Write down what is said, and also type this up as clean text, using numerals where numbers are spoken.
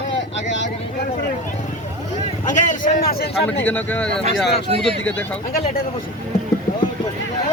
Uncle, সামনে আসেন। সামনের দিকে না, সমুদ্রের দিকে দেখাও। আঙ্কেল, এটা বসেন।